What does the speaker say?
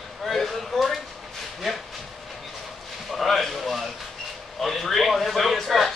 All right, is it recording? Yep. All right. On three, Hold on, everybody two. get a spot.